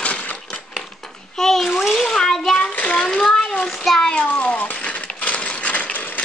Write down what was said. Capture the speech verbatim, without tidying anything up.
Hey, we had that from Wild Style.